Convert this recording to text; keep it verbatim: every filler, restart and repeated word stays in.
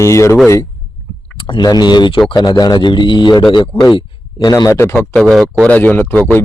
ઈયળ હોય, નાની એવી ચોખાના દાણા જેવડી ઈયળ એક હોય, એના માટે ફક્ત કોરાજોન અથવા કોઈ.